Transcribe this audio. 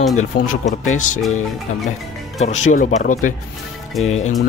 Donde Alfonso Cortés también torció los barrotes en una.